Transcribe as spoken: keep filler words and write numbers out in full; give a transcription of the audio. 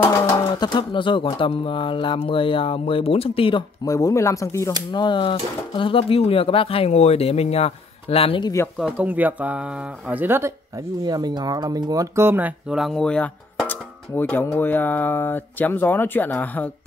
Thấp thấp, nó rơi khoảng tầm là mười mười bốn xăng ti mét thôi, mười bốn mười lăm xăng ti mét thôi. Nó, nó thấp thấp, ví dụ như các bác hay ngồi để mình làm những cái việc công việc ở dưới đất ấy. Đấy, ví dụ như là mình hoặc là mình ngồi ăn cơm này, rồi là ngồi ngồi kiểu ngồi chém gió nói chuyện ở.